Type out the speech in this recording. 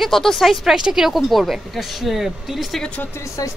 কত সাইজ, প্রাইসটা কিরকম পড়বে? এটা 30 থেকে 36 সাইজ।